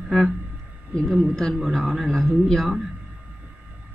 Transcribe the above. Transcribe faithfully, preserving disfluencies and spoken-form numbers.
Ha. Những cái mũi tên màu đỏ này là hướng gió nè.